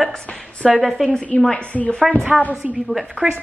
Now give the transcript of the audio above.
So they're things that you might see your friends have or see people get for Christmas.